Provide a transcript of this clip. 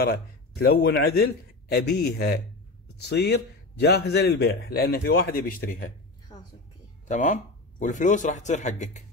تلون عدل، أبيها تصير جاهزة للبيع لأن في واحد يبي يشتريها. خلاص okay. تمام؟ والفلوس راح تصير حقك.